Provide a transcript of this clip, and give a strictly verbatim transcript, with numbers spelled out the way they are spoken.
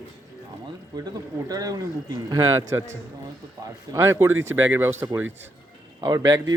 আমাদের ওইটা তো পোর্টারে উনি বুকিং। হ্যাঁ, আচ্ছা আচ্ছা। আমাদের তো পার্সেল। হ্যাঁ, করে দিচ্ছি, ব্যাগের ব্যবস্থা করে দিচ্ছি। আবার ব্যাগ দিয়ে।